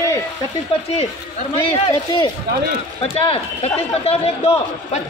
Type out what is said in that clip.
36 25 30 35 40 50 36 50 1 2।